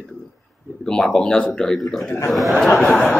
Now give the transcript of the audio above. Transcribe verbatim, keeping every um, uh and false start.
Itu, itu makomnya sudah itu terbuka.